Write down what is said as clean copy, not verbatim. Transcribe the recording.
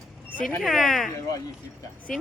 สินค้า 120จ้ะ สิน